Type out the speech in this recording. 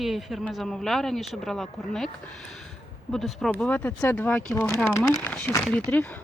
Фірми замовляю, раніше брала курник. Буду спробувати. Це 2 кілограми, 6 літрів.